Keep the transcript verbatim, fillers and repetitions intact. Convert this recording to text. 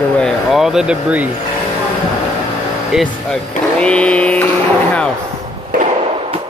Away all the debris. It's a clean house.